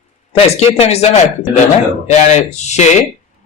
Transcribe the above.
Tezkiye temizlemek demek. Yani şey.